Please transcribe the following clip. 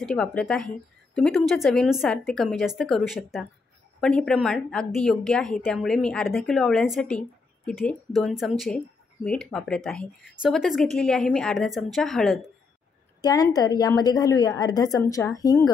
वापरत आहे. तुम्ही तुमच्या चवीनुसार ते कमी जास्त करू शकता, पण हे प्रमाण अगदी योग्य आहे, त्यामुळे मी अर्धा किलो आवळ्यांसाठी इथे 2 चमचे मीठ वापरत आहे. सोबतच घेतलेली आहे मी अर्धा चमचा हळद. त्यानंतर यामध्ये घालूया अर्धा चमचा हिंग.